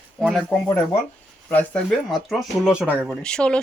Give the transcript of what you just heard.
অনেক comfortable. Price থাকবে মাত্র 1600 টাকা করে। 16।